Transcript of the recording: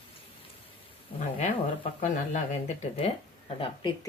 வாங்க, ஒரு பக்கம் நல்லா வெந்துட்டுது. அதை அப்படியே.